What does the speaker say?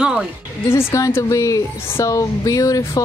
This is going to be so beautiful.